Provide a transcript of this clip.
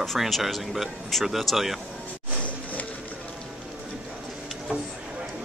Franchising, but I'm sure they'll tell you.